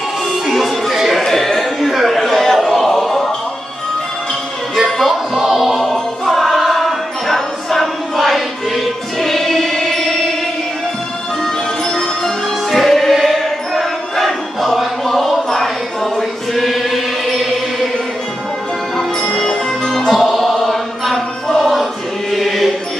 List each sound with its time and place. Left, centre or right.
0.3 s music: centre
1.2 s music: centre
1.8 s a sound: centre
2.2 s music: centre
4.8 s music: centre
5.4 s music: centre
5.7 s choir: centre
11.4 s music: centre
12.7 s choir: centre
20.1 s music: centre
20.7 s a sound: centre
22.3 s chant: centre